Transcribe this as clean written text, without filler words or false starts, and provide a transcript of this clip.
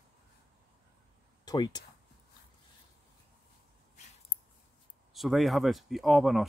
Tweet. So there you have it, the Arbonaut